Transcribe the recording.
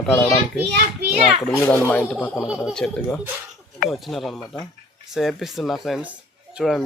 కడగడానికి. అక్కడ ఉంది దాన్ని మా ఇంటి పక్కన చెట్టుగా వచ్చినారనమాట. సో వేపిస్తున్నా ఫ్రెండ్స్, చూడండి.